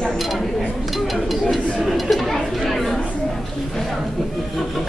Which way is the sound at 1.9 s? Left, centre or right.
Centre.